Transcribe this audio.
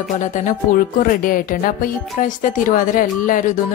അതുപോലെ തന്നെ പുഴുക്കും റെഡി ആയിട്ടുണ്ട്. അപ്പോൾ ഈ പ്രാവശ്യത്തെ തിരുവാതിര എല്ലാവരും ഇതൊന്ന്